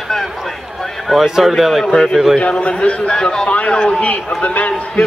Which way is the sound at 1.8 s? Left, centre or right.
Centre.